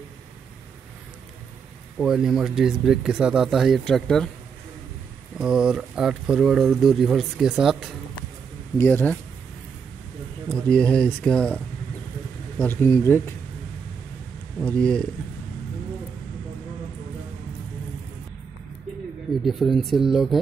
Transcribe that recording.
Oil immerse disc brake के साथ आता है ये ट्रैक्टर और 8 फॉरवर्ड और 2 रिवर्स के साथ गियर है। और ये है इसका पार्किंग ब्रेक और ये डिफरेंशियल लॉक है।